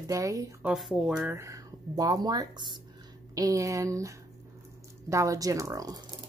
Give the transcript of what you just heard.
Today are for Walmart's and Dollar General.